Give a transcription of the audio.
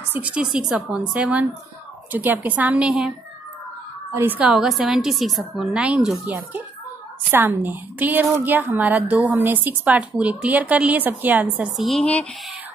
66/7 जो कि आपके सामने है, और इसका होगा 76/9 जो कि आपके सामने है। क्लियर हो गया हमारा दो, हमने 6 पार्ट पूरे क्लियर कर लिए, सबके आंसर ये हैं।